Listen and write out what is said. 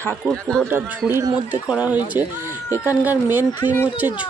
ঠাকুর পুরোটা ঝুড়ির মধ্যে করা হয়েছে। এখানকার মেন থিম হচ্ছে।